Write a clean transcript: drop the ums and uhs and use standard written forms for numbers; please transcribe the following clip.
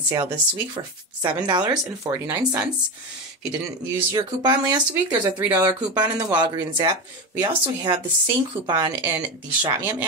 Sale this week for $7.49. If you didn't use your coupon last week, there's a $3 coupon in the Walgreens app. We also have the same coupon in the Shopmium